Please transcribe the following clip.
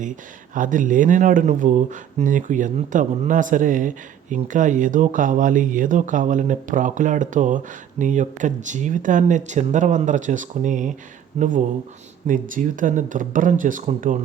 అది లేనినాడు నువ్వు నీకు ఎంత ఉన్నా సరే ఇంకా ఏదో కావాలి ఏదో కావాలనే ప్రాకులాడుతో నీ యొక్క జీవితాన్ని చిందరవందర చేసుకుని నువ్వు నీ జీవితాన్ని దుర్భరం చేసుకుంటూ.